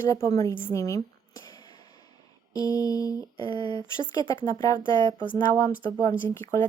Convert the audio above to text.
Źle pomylić z nimi. I wszystkie tak naprawdę poznałam, zdobyłam dzięki koledze.